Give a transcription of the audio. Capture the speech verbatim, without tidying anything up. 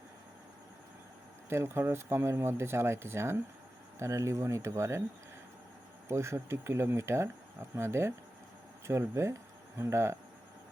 তেল খরচ কমের মধ্যে চালাইতে চান, তারা লিভো নিতে পারেন। পঁয়ষট্টি কিলোমিটার আপনাদের চলবে হোন্ডা।